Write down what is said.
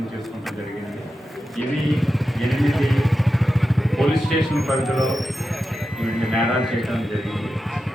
చేసుకోవడం జరిగింది. ఇవి 8 పోలీస్ స్టేషన్ పరిధిలో వీళ్ళు నేరాలు చేయడం జరిగింది.